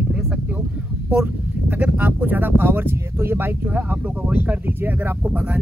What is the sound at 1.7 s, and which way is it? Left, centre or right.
Speech, right.